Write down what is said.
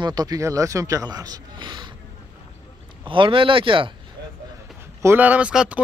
Topganlar syomka qilamiz. Hormanglar aka. Qo'ylarimiz qattiq.